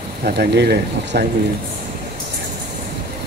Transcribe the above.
ทางนี้เลยออกซ้ายมือ